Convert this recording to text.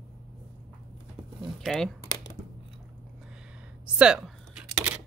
Okay. So,